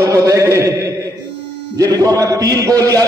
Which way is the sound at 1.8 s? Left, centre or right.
Right.